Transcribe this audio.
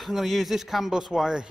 I'm going to use this CAN bus wire